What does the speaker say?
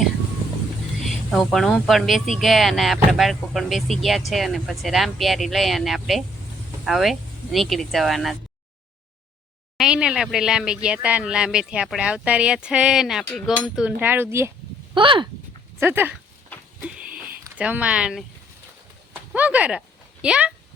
હું પણ બેસી ગયા અને આપણા બાળકો પણ બેસી ગયા છે અને પછી રામ પ્યારી લઈ અને આપણે હવે નીકળી જવાના. ફાઇનલ આપણે લાંબે ગયા હતા અને લાંબેથી આપણે આવતા રહ્યા છે ને આપણે ગમતું ને ઢાળું દે હો જતો જમાન શું કરે યા.